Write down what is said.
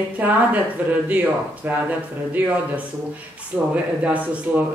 Tada tvrdio da su